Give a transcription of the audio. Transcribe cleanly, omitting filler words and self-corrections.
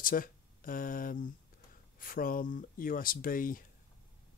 From USB.